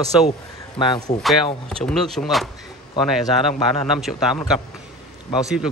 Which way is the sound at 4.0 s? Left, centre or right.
Centre.